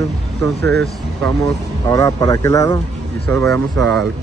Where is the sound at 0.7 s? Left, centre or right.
Centre.